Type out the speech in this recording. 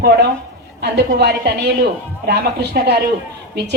అందుకు వారి తనయులు రామకృష్ణ గారు.